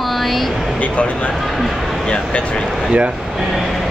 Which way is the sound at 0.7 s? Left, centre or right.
Left.